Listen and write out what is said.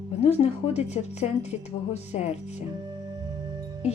Воно знаходиться в центрі твого серця. І